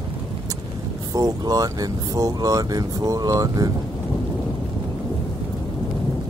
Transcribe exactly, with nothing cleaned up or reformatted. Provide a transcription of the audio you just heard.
Fork lightning, fork lightning, fork lightning.